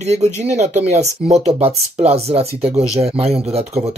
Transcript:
2 godziny, natomiast Motobuds Plus z racji tego, że mają dodatkowo